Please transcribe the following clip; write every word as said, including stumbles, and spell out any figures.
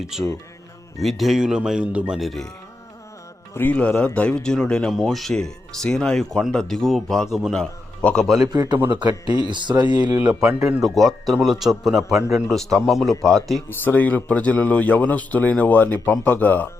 విధేయులమైందుమనిరి. ప్రియులారా, దైవజనుడైన మోషే సీనాయి కొండ దిగువ భాగమున ఒక బలిపీఠమును కట్టి, ఇశ్రాయేలీయుల పన్నెండు గోత్రముల చొప్పున పన్నెండు స్తంభములు పాతి, ఇశ్రాయేలు ప్రజలలో యవనస్తులైన వారిని పంపగా.